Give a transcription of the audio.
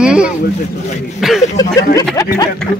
Welfare Society.